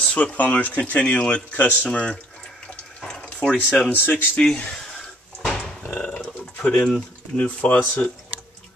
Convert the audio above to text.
Swift Plumbers continuing with customer 4760. Put in new faucet.